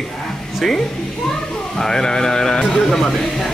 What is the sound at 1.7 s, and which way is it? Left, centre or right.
Speech, centre.